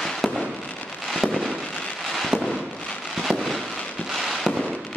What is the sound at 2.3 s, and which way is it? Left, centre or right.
Fireworks, centre.